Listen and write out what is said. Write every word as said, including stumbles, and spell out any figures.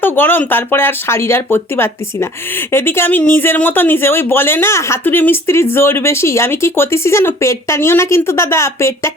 গরম, তারপরে আর শাড়ির আর পরতে পারতেছি না। এদিকে আমি নিজের মতো নিজে, ওই বলে না হাতুড়ে মিস্ত্রির জোর বেশি, আমি কি করতেছি জানো, পেটটা নিও না কিন্তু দাদা, পেটটা।